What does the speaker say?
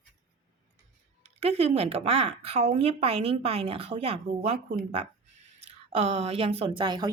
ก็คือเหมือนกับว่าเขาเงียบไปนิ่งไปเนี่ยเขาอยากรู้ว่าคุณแบบยังสนใจเขา